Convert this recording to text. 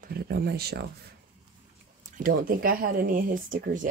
Put it on my shelf. I don't think I had any of his stickers yet.